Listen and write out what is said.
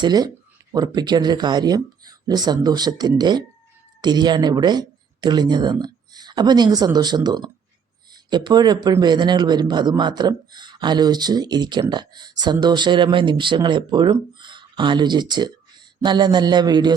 ഉറപ്പിക്കേണ്ട ഒരു കാര്യം, ഒരു സന്തോഷത്തിന്റെ തിരിയാണ് ഇവിടെ തെളിഞ്ഞതെന്ന്. അപ്പോൾ നിങ്ങൾക്ക് സന്തോഷം തോന്നും. എപ്പോഴും എപ്പോഴും വേദനകൾ വരുമ്പോൾ അതുമാത്രം ആലോചിച്ച് ഇരിക്കണ്ട. സന്തോഷകരമായ നിമിഷങ്ങൾ എപ്പോഴും ആലോചിച്ച് നല്ല നല്ല വീഡിയോസ്.